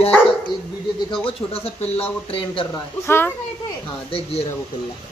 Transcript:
एक वीडियो देखा होगा, छोटा सा पिल्ला वो ट्रेन कर रहा है। हाँ। हाँ देख ये रहा वो पिल्ला।